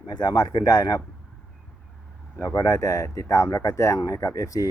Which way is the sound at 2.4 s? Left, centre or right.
Left.